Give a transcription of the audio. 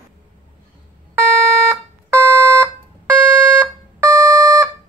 (no speech)